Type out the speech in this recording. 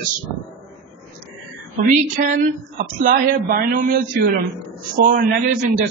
We can apply here binomial theorem for negative index.